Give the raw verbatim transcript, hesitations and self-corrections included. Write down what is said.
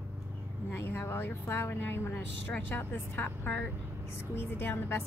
Now you have all your flour in there. You wanna stretch out this top part, squeeze it down the best.